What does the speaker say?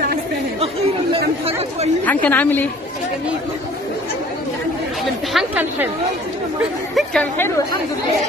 الامتحان كان عامل إيه؟ جميل. الامتحان كان حلو. كان حلو الحمد لله.